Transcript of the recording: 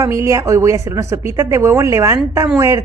Familia, hoy voy a hacer unas sopitas de huevo levanta muertos.